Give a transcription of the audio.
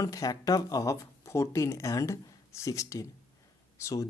Factor of 14 and 16. So